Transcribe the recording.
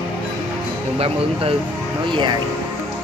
Đường 30 tháng 4 nối dài.